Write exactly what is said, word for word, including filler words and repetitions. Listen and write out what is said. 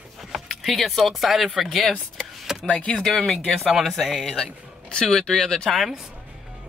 He gets so excited for gifts. Like, he's giving me gifts, I wanna say, like, two or three other times.